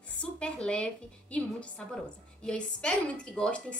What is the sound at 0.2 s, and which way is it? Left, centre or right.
Speech, left.